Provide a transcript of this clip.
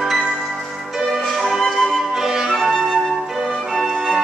(no speech)